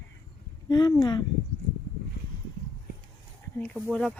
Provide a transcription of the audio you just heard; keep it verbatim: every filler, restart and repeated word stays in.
งามงาม อันนี้ก็บัวละพ